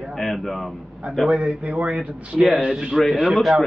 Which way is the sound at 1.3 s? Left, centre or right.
Right.